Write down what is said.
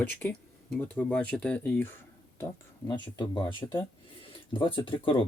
От ви бачите їх, так, начебто бачите. 23 коробочки.